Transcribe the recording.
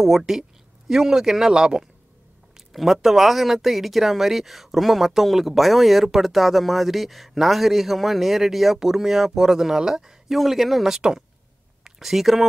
ஓட்டி இவங்களுக்கு என்ன லாபம்? மற்ற வாகனத்தை இடிக்கிற மாதிரி ரொம்ப மற்றவங்களுக்கு பயம் ஏற்படுத்தாத மாதிரி நாகரீகமாக நேரடியாக பொறுமையாக போகிறதுனால இவங்களுக்கு என்ன நஷ்டம்? சீக்கிரமாக.